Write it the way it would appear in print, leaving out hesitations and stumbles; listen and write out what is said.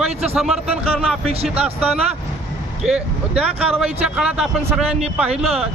कारवाईचं समर्थन करणं अपेक्षित असताना त्या कारवाईच्या काळात आपण सगळ्यांनी पाहिलं.